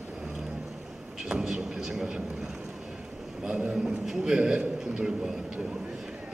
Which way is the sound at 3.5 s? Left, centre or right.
Right.